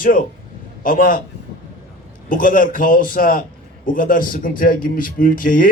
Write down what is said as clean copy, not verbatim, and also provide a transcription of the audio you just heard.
Yok. Ama bu kadar kaosa, bu kadar sıkıntıya girmiş bir ülkeyi.